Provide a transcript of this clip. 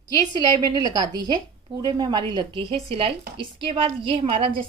ये सिलाई मैंने लगा दी है, पूरे में हमारी लग गई है सिलाई। इसके बाद ये हमारा जैसे